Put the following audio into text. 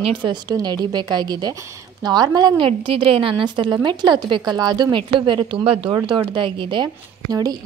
Minutes ಅಷ್ಟು ನಡಿಬೇಕಾಗಿದೆ. ನಾರ್ಮಲಾಗಿ ನಡೆದಿದ್ರೆ ಏನು ಅನ್ನಿಸ್ತಿಲ್ಲ, ಮೆಟ್ಲು ಹತ್ತಬೇಕಲ್ಲ, ಅದು ಮೆಟ್ಲು ಬೇರೆ ತುಂಬ ದೊಡ್ಡ ದೊಡ್ಡದಾಗಿದೆ ನೋಡಿ.